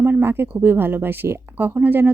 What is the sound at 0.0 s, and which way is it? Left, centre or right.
Speech, right.